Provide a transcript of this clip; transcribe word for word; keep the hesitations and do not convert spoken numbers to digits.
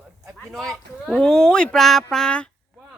พี่น้อย อุ้ยปลาปลา